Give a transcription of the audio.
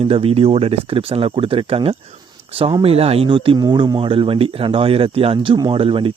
இந்த வீடியோவோட டிஸ்கிரிப்ஷனில் கொடுத்துருக்காங்க. சாமியில் 503 மாடல் வண்டி, 2005 மாடல் வண்டி.